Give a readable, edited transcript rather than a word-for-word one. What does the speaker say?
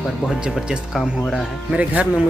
पर बहुत ज़बरदस्त काम हो रहा है। मेरे घर में।